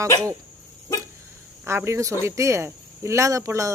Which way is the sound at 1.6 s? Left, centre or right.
Right.